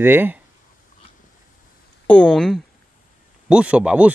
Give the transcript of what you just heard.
De un buzo, babuzo.